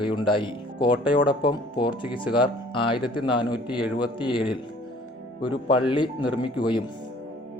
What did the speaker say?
ഉണ്ടായി. കോട്ടയോടൊപ്പം പോർച്ചുഗീസുകാർ 1477 ഒരു പള്ളി നിർമ്മിക്കുകയും.